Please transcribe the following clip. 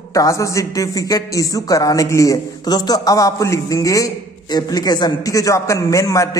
Transfer certificate issue कराने के लिए। तो दोस्तों अब आपको लिख देंगे एप्लीकेशन, ठीक है, जो आपका मेन।